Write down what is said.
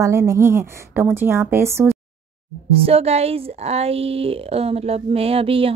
वाले नहीं हैं। तो मुझे यहाँ पे so guys, मतलब मैं अभी यहाँ।